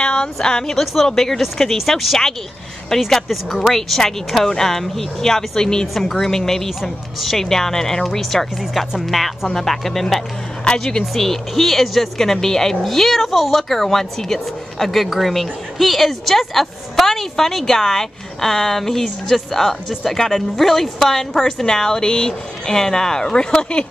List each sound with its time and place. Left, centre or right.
0.0 s a sound: left
1.0 s a woman's voice: centre
1.8 s a woman's voice: centre
6.8 s speech: centre
7.3 s a woman's voice: centre
10.6 s a woman's voice: left